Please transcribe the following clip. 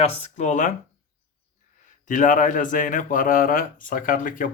Yastıklı olan Dilara ile Zeynep ara ara sakarlık.